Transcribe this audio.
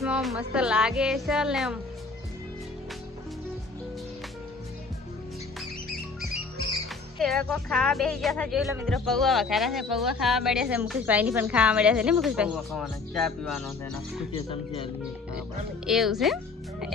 મસ્ત લાગે છે ને એમ. હવે કોઈ ખાવા બેસી ગયા છે, જોઈ લો મિત્રો, પૌવા વઘારા છે, પૌવા ખાવા મળ્યા છે. મુકેશભાઈ ની પણ ખાવા મળ્યા છે ને મુકેશભાઈ? પૌવા ખાવાના, ચા પીવાનો છે, એના ખુશી સમજી. એવું છે.